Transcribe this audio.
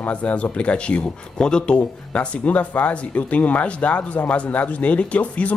Armazenados no aplicativo. Quando eu estou na segunda fase, eu tenho mais dados armazenados nele que eu fiz o